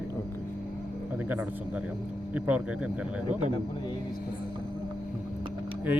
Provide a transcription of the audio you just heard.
అది ఇంకా నడుస్తుంది దర్యాప్తు. ఇప్పటివరకు అయితే ఏం తెలియలేదు. డబ్బులు ఏ తీసుకున్నారు? ఏ.